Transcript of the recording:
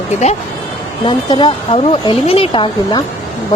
ಆಗಿದೆ. ನಂತರ ಅವರು ಎಲಿಮಿನೇಟ್ ಆಗಿಲ್ಲ.